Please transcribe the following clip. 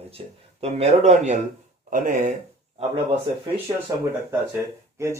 છે. તો મેરોડોનિયલ અને આપણા પાસે ફેશિયલ સમઘટકતા છે કે.